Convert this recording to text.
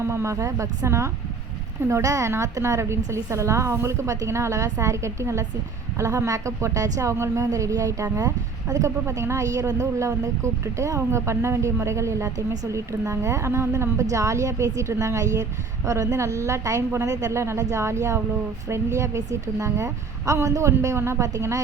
மாமா மக பக்சனா, என்னோட நாத்தனார் அப்படின்னு சொல்லி சொல்லலாம். அவங்களுக்கும் பார்த்திங்கன்னா அழகாக saree கட்டி நல்லா அழகாக மேக்கப் போட்டாச்சு. அவங்களுமே வந்து ரெடி ஆகிட்டாங்க. அதுக்கப்புறம் பார்த்திங்கன்னா ஐயர் வந்து உள்ளே வந்து கூப்பிட்டுட்டு அவங்க பண்ண வேண்டிய முறைகள் எல்லாத்தையுமே சொல்லிகிட்டு இருந்தாங்க. ஆனால் வந்து ரொம்ப ஜாலியாக பேசிகிட்டு இருந்தாங்க ஐயர். அவர் வந்து நல்லா டைம் போனதே தெரில, நல்லா ஜாலியாக அவ்வளோ ஃப்ரெண்ட்லியாக பேசிகிட்டு இருந்தாங்க. அவங்க வந்து ஒன் பை ஒன்னாக பார்த்திங்கன்னா.